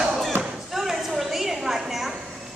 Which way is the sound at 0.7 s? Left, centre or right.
Centre.